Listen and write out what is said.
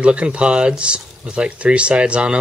Looking pods with like three sides on